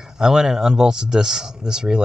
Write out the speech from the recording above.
I went and unbolted this relay.